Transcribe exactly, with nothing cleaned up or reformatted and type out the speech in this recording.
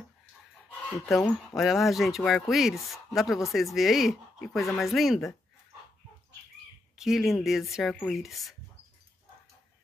Então, olha lá, gente, o arco-íris. Dá pra vocês verem aí? Que coisa mais linda. Que lindeza esse arco-íris.